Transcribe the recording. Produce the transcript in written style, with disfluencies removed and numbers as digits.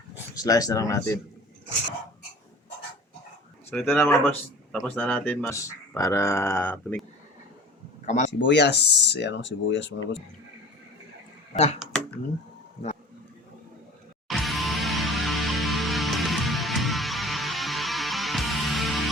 Slice na lang natin. So ito na mga boss, tapos na natin mas para tumig. Sibuyas. Yan ang sibuyas mga boss. Ah. Na.